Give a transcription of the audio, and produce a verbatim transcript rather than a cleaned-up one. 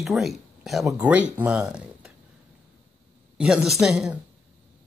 Great. Have a great mind. You understand?